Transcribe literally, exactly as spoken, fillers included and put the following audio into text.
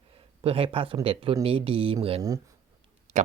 เพื่อให้พระสมเด็จรุ่นนี้ดีเหมือน